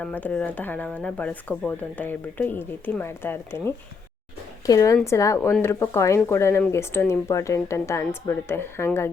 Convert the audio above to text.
ನಮ್ಮ ಹತ್ರ ಇರುವಂಥ ಹಣವನ್ನು ಬಳಸ್ಕೋಬೋದು ಅಂತ ಹೇಳ್ಬಿಟ್ಟು ಈ ರೀತಿ ಮಾಡ್ತಾ ಇರ್ತೀನಿ. ಕೆಲವೊಂದು ಸಲ ₹1 ಕಾಯಿನ್ ಕೂಡ ನಮ್ಗೆ ಎಷ್ಟೊಂದು ಇಂಪಾರ್ಟೆಂಟ್ ಅಂತ ಅನಿಸ್ಬಿಡುತ್ತೆ. ಹಾಗಾಗಿ.